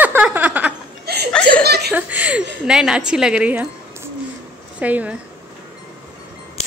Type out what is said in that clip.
नहीं ना, अच्छी लग रही है सही में।